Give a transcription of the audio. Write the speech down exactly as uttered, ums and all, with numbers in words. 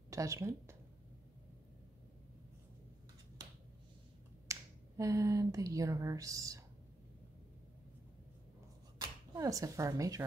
Judgment, and the Universe. That's it for our major.